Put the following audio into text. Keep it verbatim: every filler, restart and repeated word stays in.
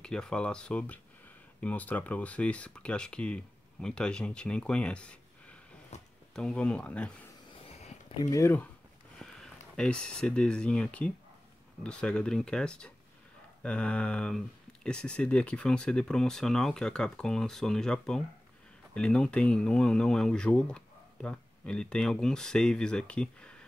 Queria falar sobre e mostrar pra vocês, porque acho que muita gente nem conhece. Então vamos lá, né? Primeiro é esse CDzinho aqui do Sega Dreamcast. Uh, esse C D aqui foi um C D promocional que a Capcom lançou no Japão. Ele não tem, não, não é um jogo, tá? Ele tem alguns saves aqui.